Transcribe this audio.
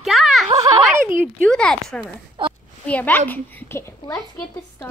Gosh, why did you do that, Tremor? We are back. Okay, let's get this started.